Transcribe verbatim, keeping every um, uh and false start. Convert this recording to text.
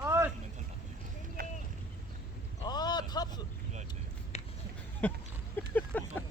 아, 탑스.